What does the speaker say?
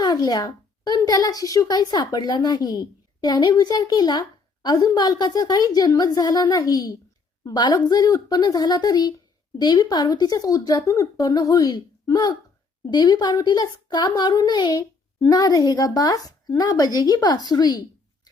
मारल्या, पण त्याला शिशु काही सापडला नाही. त्याने विचार केला, अजून बालकाचा काही जन्मच झाला नाही. बालक जरी उत्पन्न झाला तरी देवी पार्वतीच्याच उदरातून उत्पन्न होईल. मग देवी पार्वतीलाच का मारू नये? ना रहेगा बास ना बजेगी बासुरी.